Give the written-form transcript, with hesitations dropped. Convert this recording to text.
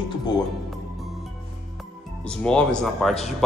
Muito boa. Os móveis na parte de